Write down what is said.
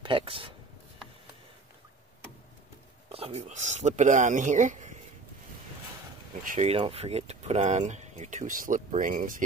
Apex. So we will slip it on here. Make sure you don't forget to put on your two slip rings.